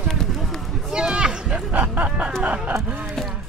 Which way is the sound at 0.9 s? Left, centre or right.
Centre.